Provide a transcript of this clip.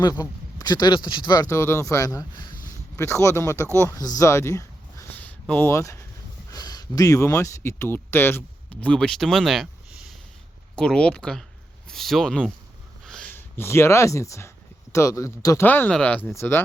Ми по 404-го Донфенга підходимо тако ззаді. От. Дивимось, і тут теж, вибачте мене, коробка, все, ну, є різниця. Тотальна різниця, да?